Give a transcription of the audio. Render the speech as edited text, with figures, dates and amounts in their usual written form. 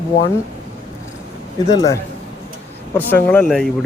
One ഇതല്ലേ പ്രശ്നങ്ങളല്ലേ ഇവിടെ.